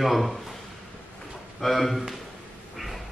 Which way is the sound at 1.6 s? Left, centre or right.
Centre.